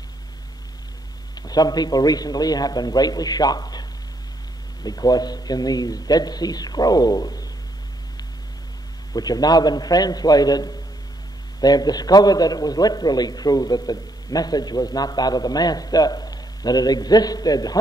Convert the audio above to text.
Some people recently have been greatly shocked because in these Dead Sea Scrolls, which have now been translated, they have discovered that it was literally true that the message was not that of the Master, that it existed.